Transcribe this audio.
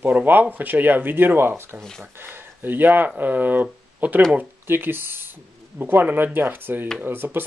Порвав, хоча я відірвав, скажімо так. Я отримав тільки буквально на днях цей записник.